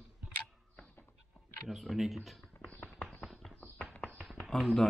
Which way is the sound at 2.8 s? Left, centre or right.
Left.